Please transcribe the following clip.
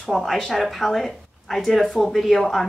12 eyeshadow palette. I did a full video on